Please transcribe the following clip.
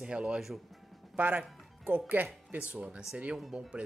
Relógio para qualquer pessoa, né? Seria um bom presente.